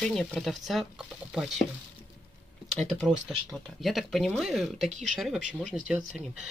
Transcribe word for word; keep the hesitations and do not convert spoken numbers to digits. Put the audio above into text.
Продавца к покупателю. Это просто что-то. Я так понимаю, такие шары вообще можно сделать самим.